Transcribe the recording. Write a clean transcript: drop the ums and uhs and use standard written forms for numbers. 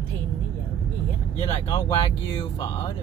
Thìn cái gì á. Với lại có Wagyu phở.